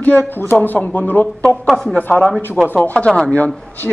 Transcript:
흙의 구성 성분으로 똑같습니다. 사람이 죽어서 화장하면